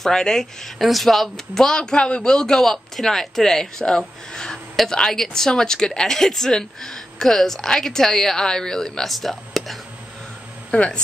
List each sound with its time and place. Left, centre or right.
0.0 s a woman's voice: centre
10.7 s speech: left